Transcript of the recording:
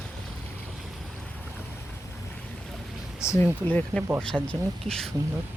Swimming পুলের এখানে বসার জন্য কি সুন্দর।